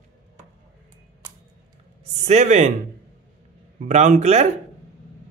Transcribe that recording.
7, brown color.